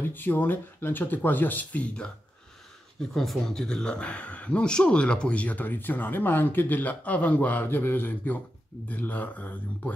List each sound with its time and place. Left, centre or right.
0.1 s speech: left
3.1 s speech: centre